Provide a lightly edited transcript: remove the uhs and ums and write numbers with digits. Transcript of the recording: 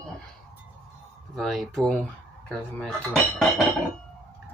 2,5 Kelvmetru.